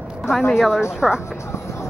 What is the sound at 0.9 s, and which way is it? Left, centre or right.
Speech, centre.